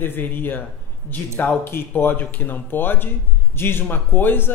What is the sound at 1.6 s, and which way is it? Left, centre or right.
A man's voice, left.